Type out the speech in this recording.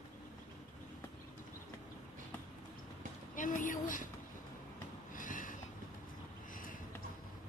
Ya no hay agua.